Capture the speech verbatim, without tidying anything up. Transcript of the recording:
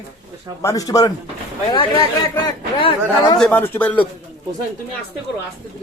মানুষটি পারেন, আরামসে মানুষটি বাইরে লোক। হোসেন, তুমি আস্তে করো, আস্তে।